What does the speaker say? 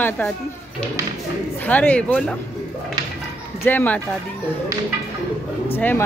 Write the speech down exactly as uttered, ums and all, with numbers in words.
माता दी, सारे बोलो जय माता दी, जय माता।